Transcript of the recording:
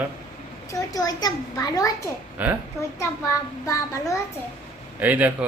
শরীরটা ভালো আছে? হ্যাঁ, শরীরটা ভালো আছে। এই দেখো।